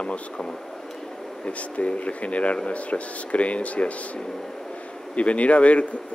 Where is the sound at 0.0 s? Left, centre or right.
Left.